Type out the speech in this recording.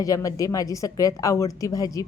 भाज्यामध्ये माझी सगळ्यात आवडती भाजी.